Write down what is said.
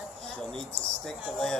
She'll need to stick the land.